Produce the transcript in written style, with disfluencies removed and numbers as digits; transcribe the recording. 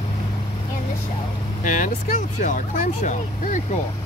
And a shell. And a scallop shell or clam shell. Very cool.